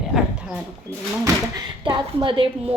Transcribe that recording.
अडथळा नको निर्माण व्हायला. त्यातमध्ये.